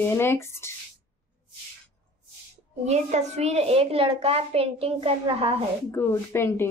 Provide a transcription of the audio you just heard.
Next. ये तस्वीर एक लड़का पेंटिंग कर रहा है। Good painting.